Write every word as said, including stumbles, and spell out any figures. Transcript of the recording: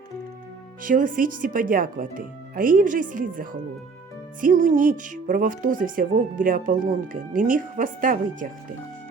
Ще лисичці подякувати, а їй вже й слід захолов. Цілу ніч прововтузився вовк біля ополонки, не міг хвоста витягти.